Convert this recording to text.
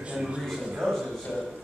And the reason it does is that.